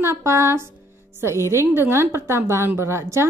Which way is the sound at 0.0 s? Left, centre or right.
Right.